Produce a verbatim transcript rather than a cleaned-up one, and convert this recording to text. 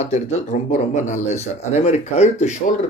இருத்தல் ரொம்ப ரொம்ப நல்லது சார். அதே மாதிரி கழுத்து, ஷோல்டர்.